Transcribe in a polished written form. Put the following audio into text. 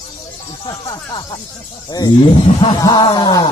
Iya.